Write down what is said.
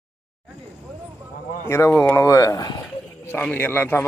இரவு உணவு சாமி எல்லாம்.